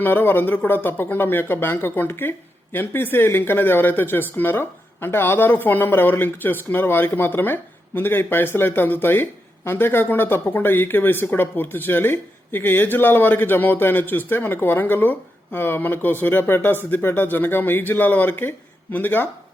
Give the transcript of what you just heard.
ఉన్నారో వారందరూ కూడా తప్పకుండా మీ యొక్క బ్యాంక్ అకౌంట్కి ఎన్పిసిఐ లింక్ అనేది ఎవరైతే చేసుకున్నారో, అంటే ఆధారు, ఫోన్ నెంబర్ ఎవరు లింక్ చేసుకున్నారో వారికి మాత్రమే ముందుగా ఈ పైసలు అయితే అందుతాయి. అంతేకాకుండా తప్పకుండా ఈకేవైసీ కూడా పూర్తి చేయాలి. ఇక ఏ జిల్లాల వారికి జమ అవుతాయని చూస్తే మనకు వరంగల్, మనకు సూర్యాపేట, సిద్దిపేట, జనగామ ఈ జిల్లాల వారికి ముందుగా